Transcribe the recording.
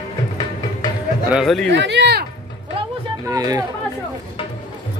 راغلي یو.